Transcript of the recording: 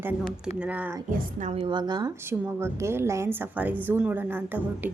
ಅಂತ ನೋಡ್ತಿದ್ರ? ಎಸ್, ನಾವು ಇವಾಗ ಶಿವಮೊಗ್ಗಕ್ಕೆ lion safari zoo ನೋಡೋಣ ಅಂತ ಹೊರಟಿದ್ವಿ.